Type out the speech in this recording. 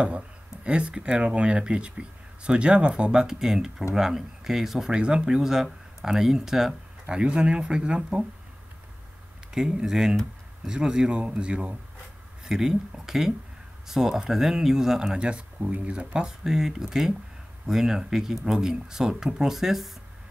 SQL pamoja na PHP. So Java for back end programming. Okay, so for example user ana enter a username, for example, okay, then 0003. Okay, so after then user ana just kuingiza password. Okay, when ana click login. So to process.